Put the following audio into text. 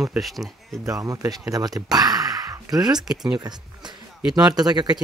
Pirštinė, įdomu pirštinė. Dabar tai ba. Gražus katiniukas. Jei norite tokio katiniuko.